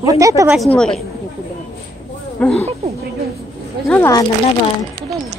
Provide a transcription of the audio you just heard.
Вот это возьму. Потом придем. Ну ладно, давай.